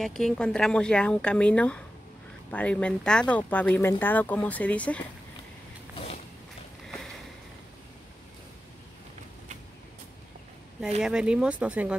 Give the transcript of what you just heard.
Aquí encontramos ya un camino pavimentado o pavimentado, como se dice. De allá venimos, nos encontramos.